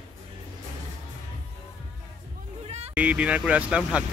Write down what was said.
এই ডিনার করে আসলাম। রাত।